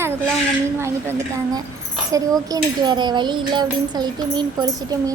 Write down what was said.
அதுக்குள்ளே அவங்க மீன் வாங்கிட்டு வந்துட்டாங்க. சரி ஓகே, இன்றைக்கி வேறு வழி இல்லை அப்படின்னு சொல்லிட்டு மீன் பொரிச்சிட்டு மீன்.